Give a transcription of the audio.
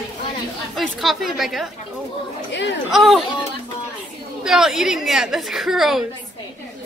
Oh, he's coughing it back up. Oh. Ew. Oh. They're all eating that. That's gross.